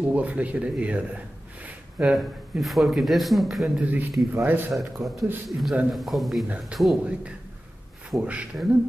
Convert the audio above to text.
Oberfläche der Erde. Infolgedessen könnte sich die Weisheit Gottes in seiner Kombinatorik vorstellen.